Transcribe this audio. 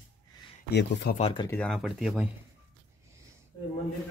ये गुफा पार करके जाना पड़ती है भाई।